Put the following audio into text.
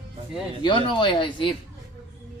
Yo no voy a decir.